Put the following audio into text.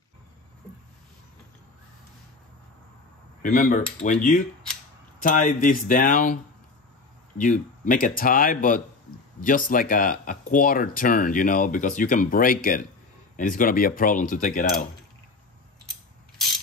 Remember, when you tie this down, you make a tie, but just like a quarter turn, because you can break it and it's going to be a problem to take it out.